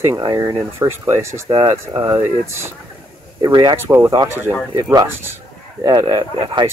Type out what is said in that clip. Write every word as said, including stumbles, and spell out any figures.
Iron in the first place is that uh, it's it reacts well with oxygen. It rusts at, at, at high